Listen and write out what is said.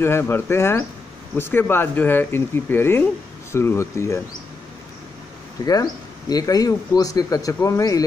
जो है भरते हैं, उसके बाद जो है इनकी पेयरिंग शुरू होती है। ठीक है, एक ही उपकोष के कक्षकों में।